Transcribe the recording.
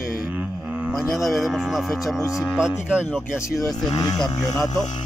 Mañana veremos una fecha muy simpática en lo que ha sido este tricampeonato.